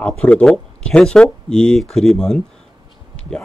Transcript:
앞으로도 계속 이 그림은